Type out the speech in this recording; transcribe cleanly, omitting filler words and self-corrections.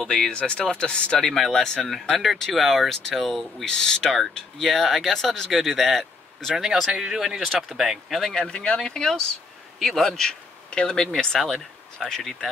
These. I still have to study my lesson. Under 2 hours till we start. Yeah, I guess I'll just go do that. Is there anything else I need to do? I need to stop at the bank. Anything else? Eat lunch. Kayla made me a salad, so I should eat that.